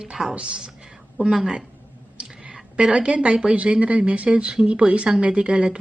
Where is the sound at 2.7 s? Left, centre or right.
Right.